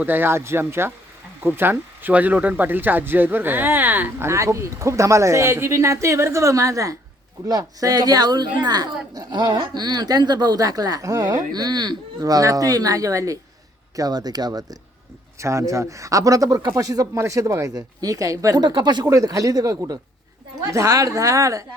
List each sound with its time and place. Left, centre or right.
0.0 s speech: right
4.3 s a woman's voice: right
15.4 s a woman's voice: right
18.6 s speech: right
19.1 s a woman's voice: right